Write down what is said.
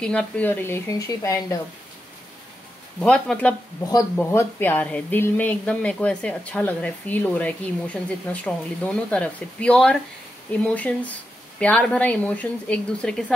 Up to your relationship and बहुत मतलब बहुत बहुत प्यार है दिल में, एकदम मेरे को ऐसे अच्छा लग रहा है, फील हो रहा है कि इमोशंस इतना स्ट्रांगली दोनों तरफ से, प्योर इमोशंस, प्यार भरा इमोशंस एक दूसरे के साथ।